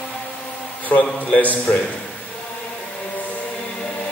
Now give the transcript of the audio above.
Front lat spread.